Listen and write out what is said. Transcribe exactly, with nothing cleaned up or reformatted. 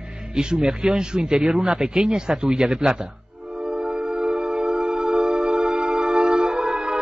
y sumergió en su interior una pequeña estatuilla de plata.